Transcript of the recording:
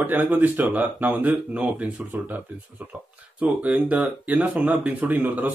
But எனக்கு வந்து இஷ்டம் இல்லை, நான் வந்து நோ அப்படின்னு சொல்லி சொல்லிட்டேன் அப்படின்னு சொல்லி சொல்றான். ஸோ இந்த என்ன சொன்ன அப்படின்னு சொல்லி இன்னொரு தடவை.